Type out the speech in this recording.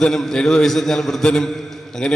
വൃദ്ധനും 70 വയസ്സ് കഴിഞ്ഞാൽ വൃദ്ധനും അങ്ങനെ.